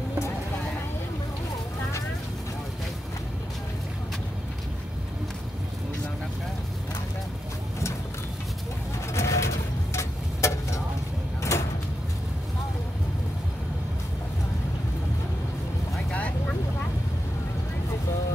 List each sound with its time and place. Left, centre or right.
9.1 s pigeon: left
9.9 s a sound: left
11.5 s sliding door: left
16.1 s vehicle: left